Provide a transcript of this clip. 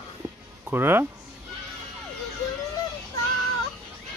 그래?